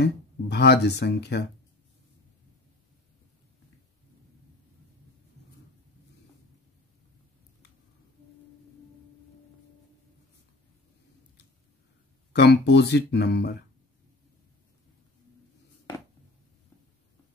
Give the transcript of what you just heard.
भाज्य संख्या। Composite number.